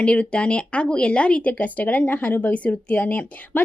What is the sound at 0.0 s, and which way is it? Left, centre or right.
A woman's voice, left.